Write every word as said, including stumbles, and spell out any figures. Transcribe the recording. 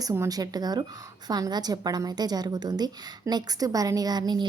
సుమన్ శెట్టి గారు ఫన్గా చెప్పడం అయితే జరుగుతుంది. నెక్స్ట్ భరణి గారిని.